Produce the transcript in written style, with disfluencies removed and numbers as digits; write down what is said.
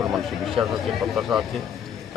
মানুষের বিশ্বাস আছে, প্রত্যাশা আছে।